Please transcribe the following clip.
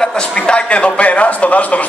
Τα σπιτάκια εδώ πέρα, στο δάσος των.